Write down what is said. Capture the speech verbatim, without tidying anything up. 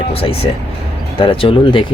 পৌঁছাইছে। তাহলে চলুন দেখি।